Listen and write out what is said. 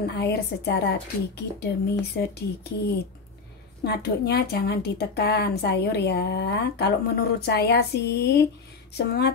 Air secara dikit demi sedikit. Ngaduknya jangan ditekan sayur ya. Kalau menurut saya sih semua.